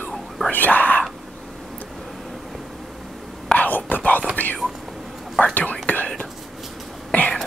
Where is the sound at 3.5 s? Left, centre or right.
Left.